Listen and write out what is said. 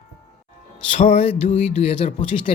6/2/2025।